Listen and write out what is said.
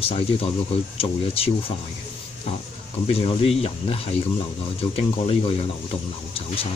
細，即係代表佢做嘢超快嘅啊。咁變成有啲人咧係咁流動，就經過呢個嘢流動流走晒。